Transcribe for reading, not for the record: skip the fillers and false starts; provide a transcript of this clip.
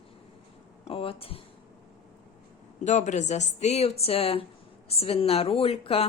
От. Добре застив, це свинна рулька.